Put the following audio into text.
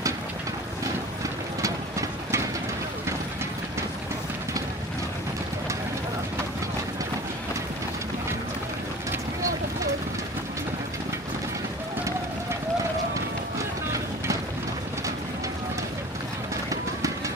(no speech)